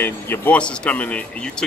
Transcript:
And your boss is coming in, and you took.